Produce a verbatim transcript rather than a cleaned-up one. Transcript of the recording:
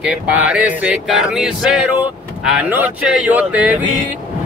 Que parece carnicero, anoche yo te vi.